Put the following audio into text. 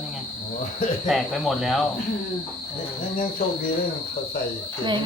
นี่ไง แตกไปหมดแล้ว ยังโชคดีเลยเขาใส่ ไหน